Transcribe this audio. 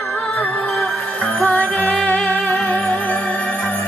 Hare.